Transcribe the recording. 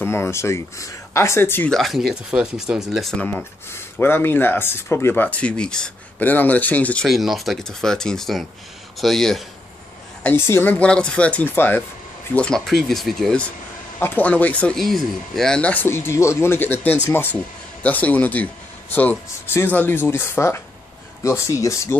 Tomorrow and show you. I said to you that I can get to 13 stones in less than a month. What I mean that it's probably about 2 weeks. But then I'm going to change the training after I get to 13 stone. So yeah. And you see, remember when I got to 13.5, if you watch my previous videos, I put on the weight so easily. Yeah, and that's what you do. You want to get the dense muscle. That's what you want to do. So as soon as I lose all this fat, you'll see. You'll